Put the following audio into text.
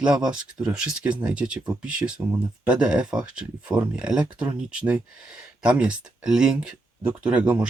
Dla Was, które wszystkie znajdziecie w opisie. Są one w PDF-ach, czyli w formie elektronicznej. Tam jest link, do którego możecie.